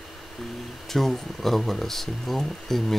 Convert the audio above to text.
Tu ouvres, ah voilà, c'est bon. Et